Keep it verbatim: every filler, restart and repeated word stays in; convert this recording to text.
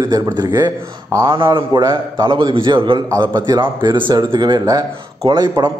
ஏற்படுத்தியிருக்கு. ஆனாலும் கூட தளபதி விஜய் அவர்கள் அதை பற்றிலாம் பெருசாக எடுத்துக்கவே இல்லை. கொலை படம்.